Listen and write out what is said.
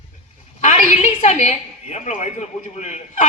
ஆட இல்லைங்க சாமி. ஏம்பல வயித்துல பூச்சி புள்ளி இல்லை.